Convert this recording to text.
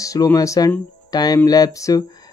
Slow motion, time lapse.